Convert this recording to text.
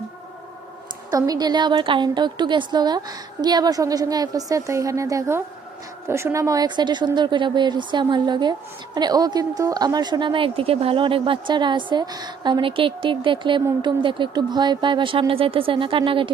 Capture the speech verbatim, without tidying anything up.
তো মিডলে আবার কারেন্টটাও একটু গেছলো গা, গিয়ে আবার সঙ্গে সঙ্গে আই পড়ছে। তো এখানে দেখো, তো সোনামাও এক সাইডে সুন্দর করে বইয়ে রয়েছে আমার লগে। মানে ও কিন্তু আমার সোনামা একদিকে ভালো, অনেক বাচ্চারা আছে মানে কেক টেক দেখলে মোম টুম দেখলে একটু ভয় পায় বা সামনে যাইতে চায় না, কান্নাকাটি।